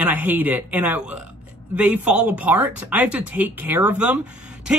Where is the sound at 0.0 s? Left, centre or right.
Centre.